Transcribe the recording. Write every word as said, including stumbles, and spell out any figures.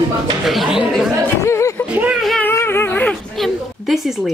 This is Leah.